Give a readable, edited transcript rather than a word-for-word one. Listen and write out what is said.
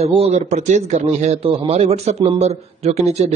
वो अगर परचेज करनी है तो हमारे व्हाट्सएप नंबर जो कि नीचे।